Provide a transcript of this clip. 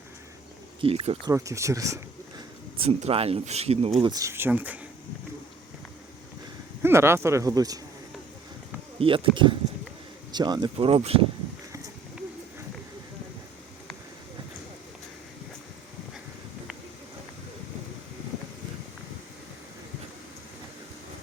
Кілька кроків через центральну пішохідну вулицю Шевченка. Генератори гудуть. Є таке. Чого не поробиш.